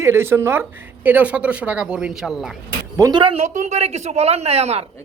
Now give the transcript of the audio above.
এটা হচ্ছে নর, এটাও 1700 টাকা পড়বে ইনশাল্লাহ। বন্ধুরা নতুন করে কিছু বলার নাই আমার।